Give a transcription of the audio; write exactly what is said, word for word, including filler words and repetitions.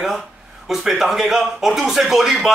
उस पे टांगेगा और तू उसे गोली मार।